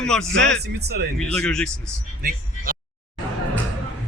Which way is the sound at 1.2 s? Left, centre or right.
Centre.